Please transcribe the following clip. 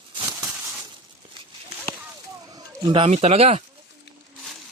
Ang dami talaga.